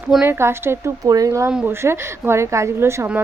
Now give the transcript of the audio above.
ফোনের কাজটা একটু করে নিলাম বসে, ঘরের কাজগুলো।